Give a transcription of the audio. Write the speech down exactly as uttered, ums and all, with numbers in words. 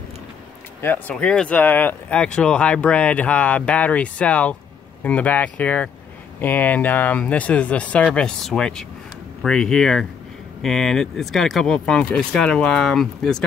Yeah, so here's a actual hybrid uh, battery cell in the back here, and um, this is the service switch right here, and it, it's got a couple of functions. It's got a um, it's got